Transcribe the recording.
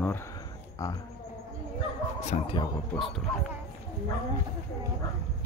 Honor a Santiago Apóstol.